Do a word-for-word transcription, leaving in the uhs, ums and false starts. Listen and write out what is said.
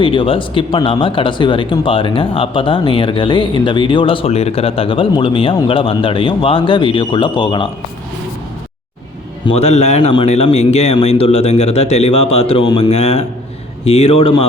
வீடியோவை ஸ்கிப் பண்ணாமல் கடைசி வரைக்கும் பாருங்கள். அப்போ தான் நேயர்களே இந்த வீடியோவில் சொல்லியிருக்கிற தகவல் முழுமையாக உங்களை வந்தடையும். வாங்க வீடியோக்குள்ளே போகலாம். முதல்ல நம்ம நிலம் எங்கே அமைந்துள்ளதுங்கிறத தெளிவாக பார்த்துருவோமுங்க. ஈரோடு மாவட்டம்.